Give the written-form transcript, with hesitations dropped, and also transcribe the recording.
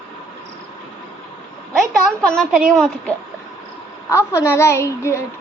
Light on பண்ணால் தெரிய மாட்டேக்கு, of பண்ணாதான் இது.